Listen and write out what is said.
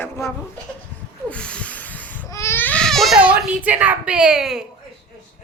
বাবু কোথায়? ও নিচে নামবে।